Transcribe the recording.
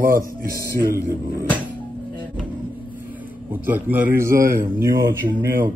Салат из сельди будет. Вот так нарезаем, не очень мелко.